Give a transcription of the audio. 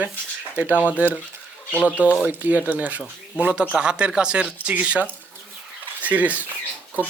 এটা আমাদের মূলত ওই কি এটা নিয়ে আসো, মূলত হাতের কাছের চিকিৎসা সিরিজ খুব।